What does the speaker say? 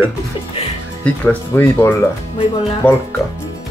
Iklast võib-olla. Võib-olla. Valka.